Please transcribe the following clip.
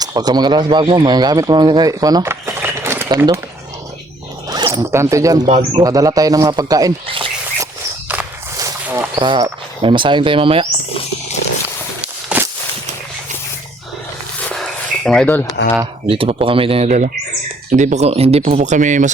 Pagka magalas bag mo, mga gamit mo kay kung ano? Tando. Importante dyan. Bag ko. Makadala tayo ng mga pagkain. Para may masayang tayo mamaya. Mga idol, dito pa po kami din, idol. Hindi po kami.